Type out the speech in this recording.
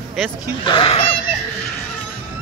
That's cute though.